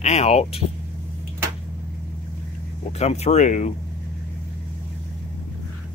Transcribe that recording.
Out will come through.